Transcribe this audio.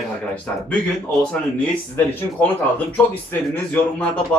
Arkadaşlar, bugün Oğuzhan Ünlü'yü sizler için konuk aldım. Çok istediniz, yorumlarda.